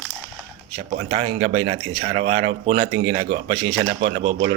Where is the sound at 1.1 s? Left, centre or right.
Right.